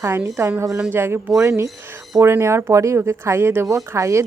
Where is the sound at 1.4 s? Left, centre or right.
Right.